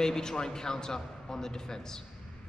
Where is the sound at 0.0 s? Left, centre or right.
Centre.